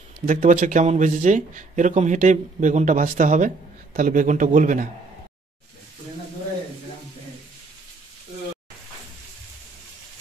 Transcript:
দেখতে পাচ্ছ কেমন ভেজেছি। এরকম হিটেই বেগুনটা ভাজতে হবে, তাহলে বেগুনটা গলবে না।